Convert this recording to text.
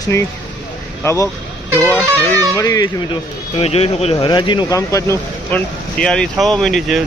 આવક જોવા નવી મળી રહી છે મિત્રો. તમે જોઈ શકો છો, હરાજીનું કામકાજનું પણ તૈયારી થવા માંડી છે.